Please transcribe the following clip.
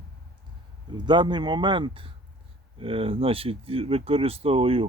В даний момент, значить, використовую.